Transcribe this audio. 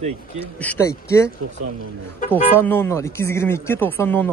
2 3 2 90 00. 90 00 222 90 00.